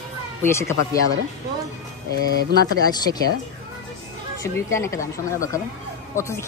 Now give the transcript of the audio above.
Bu yeşil kapaklı yağları. Bunlar tabii ayçiçek yağı. Şu büyükler ne kadarmış onlara bakalım. 32.